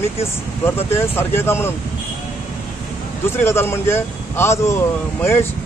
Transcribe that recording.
किस करता ते सारकें काय म्हणून. दुसरी गजाल म्हणजे आज महेश.